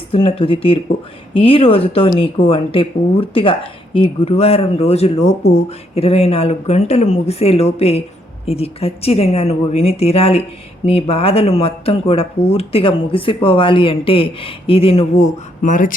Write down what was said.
ఇస్తున్న తుది తీర్పు. ఈ రోజుతో నీకు అంటే పూర్తిగా ఈ గురువారం రోజు లోపు 24 గంటలు ముగిసే లోపే ఇది ఖచ్చితంగా నువ్వు విని తీరాలి. నీ బాధలు మొత్తం కూడా పూర్తిగా ముగిసిపోవాలి అంటే ఇది నువ్వు మరచి.